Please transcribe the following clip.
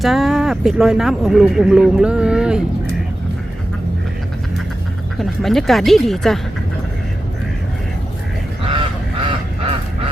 จ้า เป็ดลอยน้ำองลงองลงเลย บรรยากาศดีดีๆจ้ะ